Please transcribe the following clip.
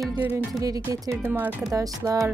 Görüntüleri getirdim arkadaşlar.